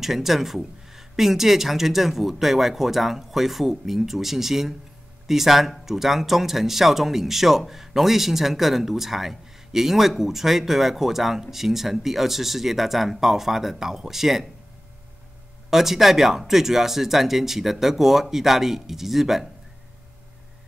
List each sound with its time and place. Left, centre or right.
0.0 s speech: centre
15.7 s speech: centre